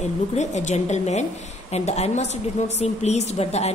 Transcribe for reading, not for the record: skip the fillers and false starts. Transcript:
Looked a gentleman, and the ironmaster did not seem pleased, but the